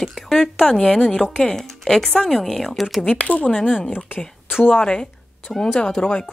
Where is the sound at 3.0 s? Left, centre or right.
Left.